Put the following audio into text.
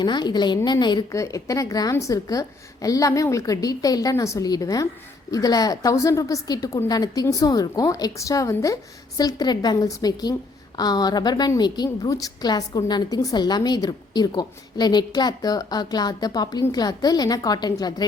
இதில் என்னென்ன இருக்குது, எத்தனை கிராம்ஸ் இருக்குது, எல்லாமே உங்களுக்கு டீட்டெயில்டாக நான் சொல்லிடுவேன். இதில் 1000 ருபீஸ் கிட்டுக்கு உண்டான திங்ஸும் இருக்கும். எக்ஸ்ட்ரா வந்து silk thread bangles making, rubber band making, brooch கிளாஸ்க்கு உண்டான திங்ஸ் எல்லாமே இது இருக்கும். இல்லை net cloth, poplin cloth, இல்லைன்னா காட்டன் கிளாத்.